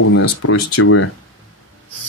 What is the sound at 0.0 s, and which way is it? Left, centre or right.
Speech, left.